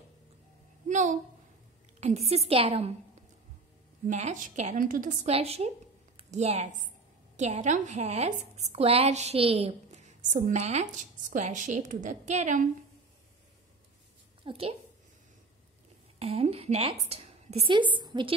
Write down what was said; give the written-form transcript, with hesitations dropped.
No. And this is carom. Match carom to the square shape? Yes. Carom has square shape. So match square shape to the carom. Okay. And next, this is, which